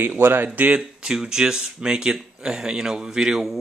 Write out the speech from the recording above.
What I did to just make it, you know, video